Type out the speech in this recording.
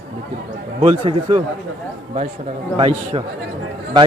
বিক্রি করবো। বলছে কিছু? 2200 টাকা। 2200।